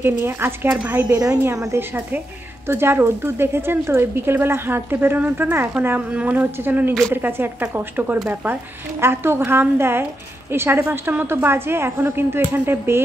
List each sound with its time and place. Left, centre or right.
0.0 s speech: right
1.1 s a woman's voice: right
1.4 s speech: right